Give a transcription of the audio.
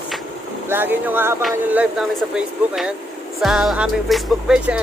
Lagi nyo nga abangan yung live namin sa Facebook, ayan. Sa aming Facebook page.